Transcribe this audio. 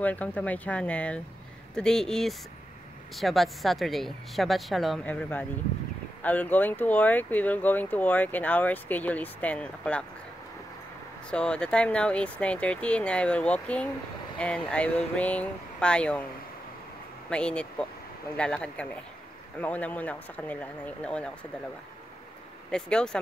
Welcome to my channel. Today is Shabbat Saturday. Shabbat Shalom, everybody. I will going to work. We will going to work, and our schedule is 10 o'clock. So the time now is 9:30 and I will walking and I will bring payong. Mainit po. Maglalakad kami. Mauna muna ako sa kanila. Nauna ako sa dalawa. Let's go.